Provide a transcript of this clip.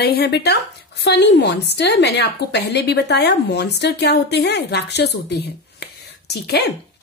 रहे हैं बेटा फनी मॉन्स्टर। मैंने आपको पहले भी बताया मॉन्स्टर क्या होते हैं, राक्षस होते हैं, ठीक है।